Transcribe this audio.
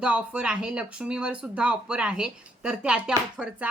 Offer आहे, लक्ष्मीवर सुद्धा offer आहे. तर त्या त्या ऑफरचा.